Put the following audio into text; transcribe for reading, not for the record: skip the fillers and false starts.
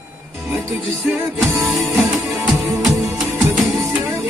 मैं तुझसे प्यार करता हूँ, मैं तुझसे।